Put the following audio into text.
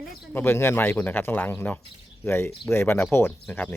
มาเบิ่งเฮือนใหม่พุ่นนะครับข้างหลังเนาะเอื่อยเบื่อยบรรณโพนนะครับ